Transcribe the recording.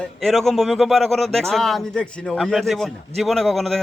এরকম ভূমিকম্প আর কোনো দেখছেন? না, আমি দেখছি না, ওইয়া আপনার দেখছি না। জীবনে কখনো দেখেন?